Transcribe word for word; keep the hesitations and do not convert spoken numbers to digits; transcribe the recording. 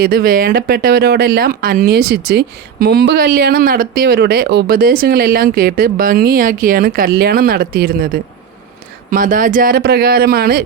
വേണ്ടപ്പെട്ടവരോടെല്ലാം അന്വേഷിച്ച് മുമ്പ് കല്യാണം നടത്തിയവരുടെ ഉപദേശങ്ങളെല്ലാം കേട്ട് ഭംഗിയാക്കിയാണ് കല്യാണം നടത്തിയിരുന്നത്. മതാചാരപ്രകാരമാണ്.